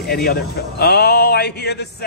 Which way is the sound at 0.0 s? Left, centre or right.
Left.